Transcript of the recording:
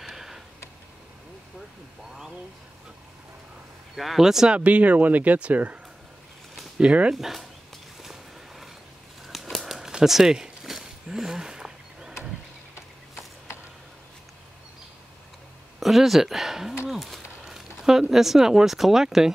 Old person bottles. God. Let's not be here when it gets here. You hear it? Let's see. What is it? I don't know. Well, it's not worth collecting.